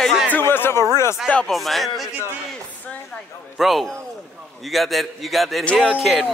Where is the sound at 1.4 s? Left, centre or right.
Centre.